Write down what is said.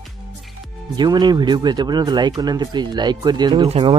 ଯେଉଁମାନେ ଏହି ଭିଡ଼ିଓକୁ ଏତେ ପର୍ଯ୍ୟନ୍ତ ଲାଇକ୍ କରିନାହାନ୍ତି, ପ୍ଲିଜ୍ ଲାଇକ୍ କରିଦିଅନ୍ତୁ। ସାଙ୍ଗମାନେ।